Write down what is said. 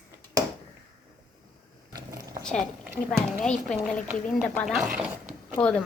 சரி, இங்கே பாருங்கள், இப்போ எங்களுக்கு இது இந்த பதம் போதும்.